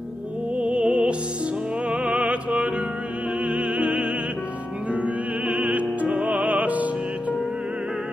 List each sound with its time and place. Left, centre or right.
0.6 s music: right
3.4 s opera: right
4.9 s music: right